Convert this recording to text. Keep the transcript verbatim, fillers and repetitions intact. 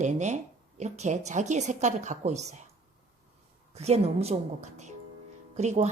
내내 이렇게 자기의 색깔을 갖고 있어요. 그게 너무 좋은 것 같아요. 그리고.